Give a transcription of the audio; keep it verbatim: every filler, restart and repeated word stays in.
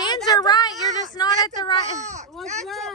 Hands are right. You're just not at the right. What's that?